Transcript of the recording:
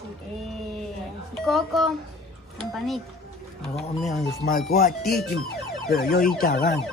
Coco, Campanita. No, me desmarcó a ti, pero yo ahorita gano.